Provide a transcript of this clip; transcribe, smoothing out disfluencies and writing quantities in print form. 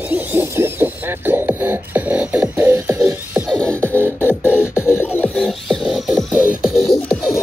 Get the fuck up.